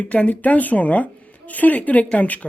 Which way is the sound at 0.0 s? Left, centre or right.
Left.